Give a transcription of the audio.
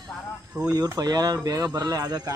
ಇವ್ರು ಫೈಯರ್ ಬೇಗ ಬರಲೇ ಅದೇ.